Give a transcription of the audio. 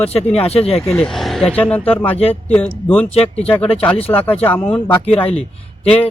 वर्ष तिने असेच हे केले. त्याच्यानंतर माझे ते दोन चेक तिच्याकडे 40 लाखाची अमाऊंट बाकी राहिली. ते.